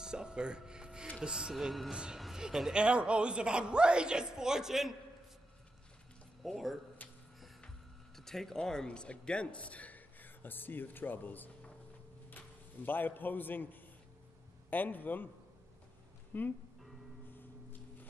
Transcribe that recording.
Suffer the slings and arrows of outrageous fortune, or to take arms against a sea of troubles, and by opposing end them.